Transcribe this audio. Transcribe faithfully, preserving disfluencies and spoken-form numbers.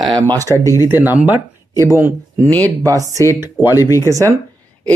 Master ডিগ্রিতে number এবং net বা সেট কোয়ালিফিকেশান।